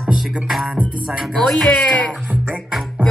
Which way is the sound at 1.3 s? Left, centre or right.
Centre.